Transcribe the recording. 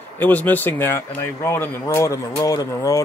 It was missing that, and I wrote them and wrote them and wrote them and wrote.